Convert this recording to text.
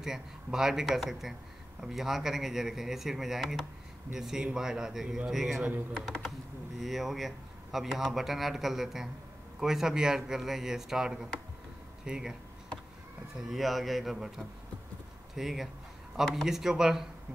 हैं, बाहर भी कर सकते हैं। अब यहाँ करेंगे, ये देखें एसिड में जाएंगे, ये सीन बाहर आ जाएगी, ठीक है ना। ये हो गया। अब यहाँ बटन ऐड कर लेते हैं, कोई सा भी ऐड कर लें, ये स्टार्ट का, ठीक है। अच्छा ये आ गया इधर बटन, ठीक है। अब इसके ऊपर।